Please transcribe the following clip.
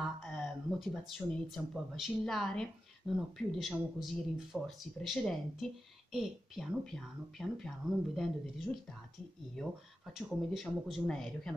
motivazione inizia un po' a vacillare, non ho più, diciamo così, i rinforzi precedenti e piano piano, piano piano, non vedendo dei risultati, io faccio come, diciamo così, un aereo che è